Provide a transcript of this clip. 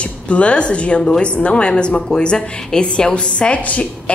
Plus Gen 2, não é a mesma coisa. Esse é o 7S.